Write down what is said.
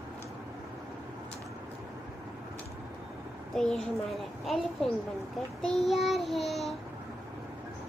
तो ये हमारा एलिफेंट बनकर तैयार है।